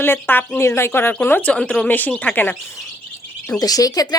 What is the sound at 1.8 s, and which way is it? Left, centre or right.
Speech, left.